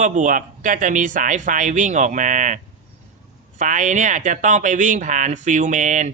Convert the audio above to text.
บวกก็จะมีสายไฟวิ่งออกมา ไฟเนี่ยจะต้องไปวิ่งผ่านฟิวส์เมน